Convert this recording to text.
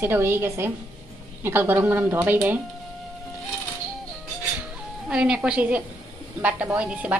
সেটা হয়ে গেছে, একাল গরম গরম ধোয়া বাইরে। আর এনে এক পাশে যে বাটটা বয় দিছে।